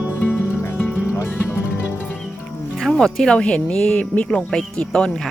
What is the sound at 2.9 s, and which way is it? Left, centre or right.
Speech, centre.